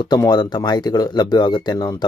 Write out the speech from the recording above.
ಉತ್ತಮವಾದಂಥ ಮಾಹಿತಿಗಳು ಲಭ್ಯವಾಗುತ್ತೆ ಅನ್ನುವಂಥ.